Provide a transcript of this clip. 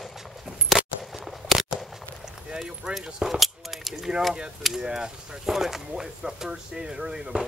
Yeah, your brain just goes blank and you You know? forget this. Yeah. Well, it's the first day and early in the morning.